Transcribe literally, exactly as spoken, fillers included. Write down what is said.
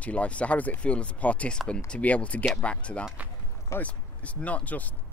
Life. So how does it feel as a participant to be able to get back to that? Well, it's, it's not just